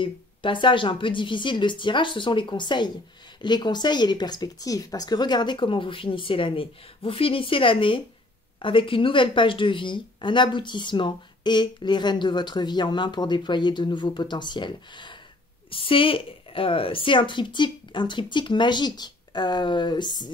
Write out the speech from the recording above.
Passages un peu difficiles de ce tirage, ce sont les conseils. Les conseils et les perspectives, parce que regardez comment vous finissez l'année. Vous finissez l'année avec une nouvelle page de vie, un aboutissement et les rênes de votre vie en main pour déployer de nouveaux potentiels. C'est un triptyque magique.